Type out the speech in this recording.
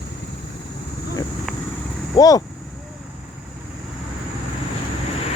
โอ้